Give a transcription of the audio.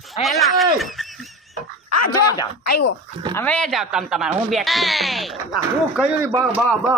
એલા. આ જો આવ્યો. હવે જાવ તમે તમારે, હું બેઠી. હું કયું બા બા બા.